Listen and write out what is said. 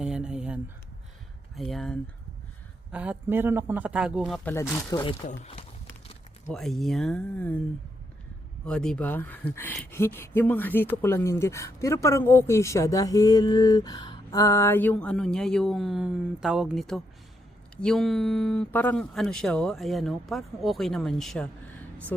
Ayan, ayan. Ayan. At meron akong nakatago nga pala dito. Ito. O, ayan. O, di ba? Yung mga dito ko lang yun. Pero parang okay siya dahil yung ano niya, yung tawag nito. Yung parang ano siya, oh, ayan oh, parang okay naman siya. So,